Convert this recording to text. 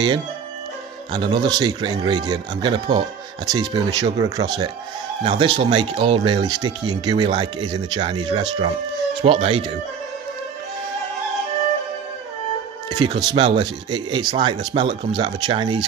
In. And another secret ingredient, I'm going to put a teaspoon of sugar across it. Now this will make it all really sticky and gooey like it is in a Chinese restaurant. It's what they do. If you could smell this, it's like the smell that comes out of a Chinese